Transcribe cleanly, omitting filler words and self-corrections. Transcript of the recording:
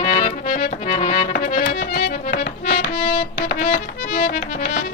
(no speech)